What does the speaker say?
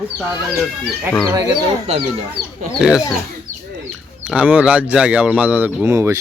ঠিক আছে, আমিও রাত জাগি, আবার মাঝে মাঝে ঘুমও বেশি।